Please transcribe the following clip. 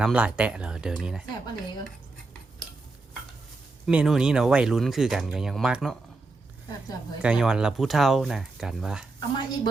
น้ำลายแตะแล้วเดี๋ยวนี้นะ แซ่บอะไรก็ เมนูนี้นะวัยรุ่นคือกันก็ยังมักเนาะ แซ่บแซ่บเลย ก็ย้อนละผู้เฒ่านะกันว่า เอามาอีก.